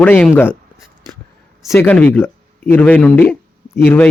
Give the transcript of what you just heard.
కూడా ఏం కాదు. సెకండ్ వీక్లో 20 నుండి 20.